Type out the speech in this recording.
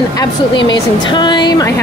An absolutely amazing time. I